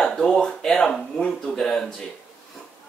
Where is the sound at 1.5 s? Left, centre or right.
Centre.